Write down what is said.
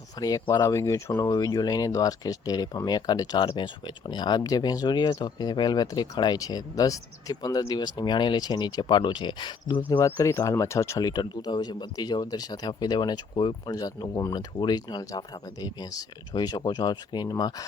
ફરી એકવાર આવી ગયો છું નવો વિડીયો લઈને. Dwarkesh dairy farm. એકાદે ચાર ભેંસો વેચવાની. આપ જે ભેંસો રહીએ તો પહેલ વેતરી ખડાઈ છે, 10થી 15 દિવસની વ્યાણેલી છે, નીચે પાડો છે. દૂધની વાત કરીએ તો હાલમાં 6-6 લીટર દૂધ આવે છે. બધી જવાબદારી સાથે આપી દેવાના છે, કોઈ પણ જાતનું ગુમ નથી. ઓરિજિનલ જાફરાબાદી ભેંસ છે, જોઈ શકો છો આપ સ્ક્રીનમાં.